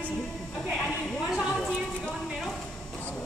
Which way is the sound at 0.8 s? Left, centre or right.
Centre.